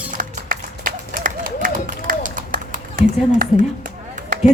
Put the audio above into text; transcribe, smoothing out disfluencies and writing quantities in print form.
괜찮았어요?